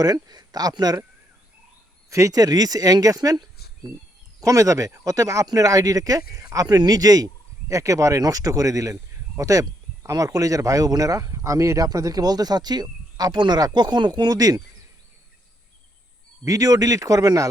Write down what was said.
করেন, তা আপনার ফেসের রিচ এঙ্গেজমেন্ট কমে যাবে। অতএব আপনার আইডিটাকে আপনি নিজেই একেবারে নষ্ট করে দিলেন। অতএব আমার কলেজের ভাই ও বোনেরা, আমি এটা আপনাদেরকে বলতে চাচ্ছি, আপনারা কখনো কোনো দিন ভিডিও ডিলিট করবেন না।